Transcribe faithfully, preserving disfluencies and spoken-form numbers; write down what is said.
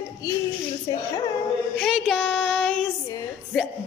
E will say hi. Hey guys! Yes. The